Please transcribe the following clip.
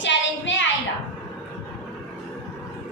Challenge में आएगा।